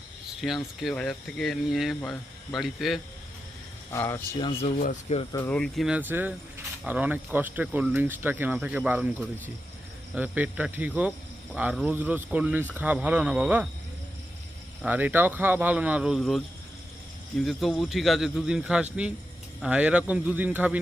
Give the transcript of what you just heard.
শ্রেয়াংশকে বাজার থেকে নিয়ে বাড়িতে। আর শ্রেয়াংশবাবু আজকে একটা রোল কিনেছে, আর অনেক কষ্টে কোল্ড ড্রিঙ্কসটা কেনা থেকে বারণ করেছি, পেটটা ঠিক হোক। আর রোজ রোজ কোল্ড ড্রিঙ্কস খাওয়া ভালো না বাবা, আর এটাও খাওয়া ভালো না রোজ রোজ, কিন্তু তবু ঠিক আছে দুদিন খাসনি, এরকম দুদিন খাবি।